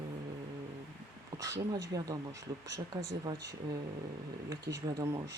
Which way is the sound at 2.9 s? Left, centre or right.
Right.